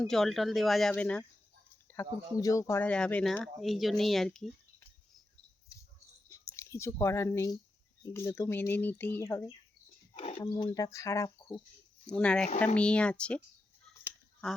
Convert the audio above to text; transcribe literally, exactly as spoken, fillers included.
জল টল দেওয়া যাবে না, ঠাকুর পুজোও করা যাবে না, এই জন্যেই আর কি। কিছু করার নেই, এগুলো তো মেনে নিতেই হবে। আর মনটা খারাপ খুব। ওনার একটা মেয়ে আছে।